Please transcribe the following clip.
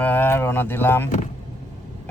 রওনা দিলাম।